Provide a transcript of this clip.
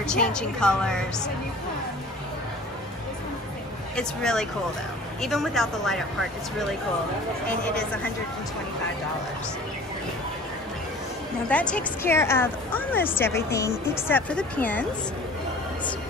Changing colors. It's really cool though. Even without the light up part, it's really cool. And it is $125. Now that takes care of almost everything except for the pins. Let's